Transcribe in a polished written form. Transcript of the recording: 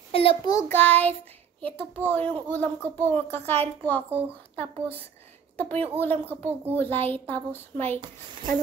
Hello po guys! Ito po yung ulam ko po. Kakain po ako. Tapos, ito po yung ulam ko po, gulay. Tapos may ano.